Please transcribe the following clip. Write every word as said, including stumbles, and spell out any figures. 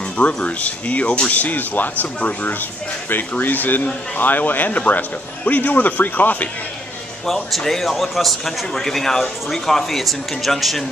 Bruegger's. He oversees lots of Bruegger's bakeries in Iowa and Nebraska. What are you doing with the free coffee? Well, today all across the country we're giving out free coffee. It's in conjunction